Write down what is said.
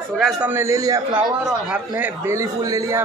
तो गाइस तो हमने ले लिया फ्लावर और हाथ में बेली फूल ले लिया।